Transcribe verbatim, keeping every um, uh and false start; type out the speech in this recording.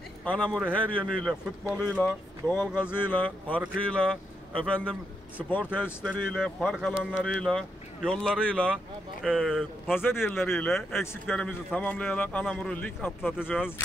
Anamur'u her yönüyle, futboluyla, doğalgazıyla, parkıyla, efendim spor tesisleriyle, park alanlarıyla, yollarıyla, e, pazar yerleriyle eksiklerimizi tamamlayarak Anamur'u lig atlatacağız.